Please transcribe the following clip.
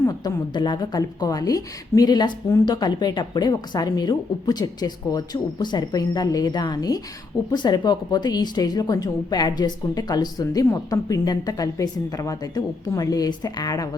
మొత్తం ముద్దలాగా కలుపుకోవాలి. మీరు ఇలా స్పూన్తో కలిపేటప్పుడే ఒకసారి మీరు ఉప్పు చెక్ చేసుకోవచ్చు, ఉప్పు సరిపోయిందా లేదా అని. ఉప్పు సరిపోకపోతే ఈ స్టేజ్లో కొంచెం ఉప్పు యాడ్ చేసుకుంటే కలుస్తుంది. మొత్తం పిండి అంతా కలిపేసిన తర్వాత అయితే ఉప్పు మళ్ళీ వేస్తే యాడ్ అవ్వదు.